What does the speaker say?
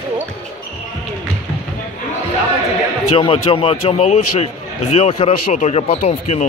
Тёма лучший. Сделал хорошо, только потом вкинул.